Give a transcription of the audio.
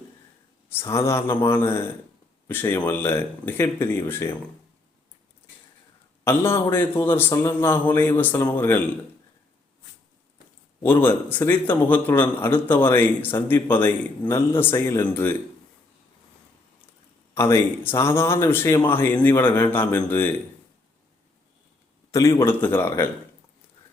சாதாரணமான விஷயம் அல்ல, மிகப்பெரிய விஷயம். அல்லாஹுடைய தூதர் ஸல்லல்லாஹு அலைஹி வஸல்லம் அவர்கள் ஒருவர் சிரித்த முகத்துடன் அடுத்தவரை சந்திப்பதை நல்ல செயல் என்று, அதை சாதாரண விஷயமாக எண்ணிவிட வேண்டாம் என்று தெளிவுபடுத்துகிறார்கள்.